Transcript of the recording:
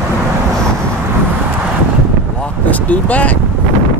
Lock this dude back.